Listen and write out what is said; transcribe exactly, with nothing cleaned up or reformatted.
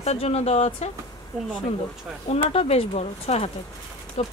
তার জন্য দেওয়া আছে। সুন্দর, ওড়নাটা বেশ বড়, ছয় হাতের। তো।